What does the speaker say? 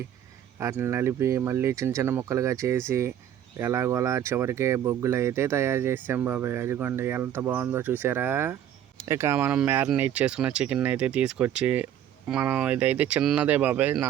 వాటిని నలిపి మళ్ళీ చిన్న చిన్న ముక్కలుగా చేసి ఎలాగోలా చివరికి బొగ్గులు అయితే తయారు చేసాం బాబాయ్. అదిగోండి ఎంత బాగుందో చూసారా. ఇక మనం మ్యారినేట్ చేసుకున్న చికెన్ అయితే తీసుకొచ్చి మనం ఇదైతే చిన్నదే బాబాయ్.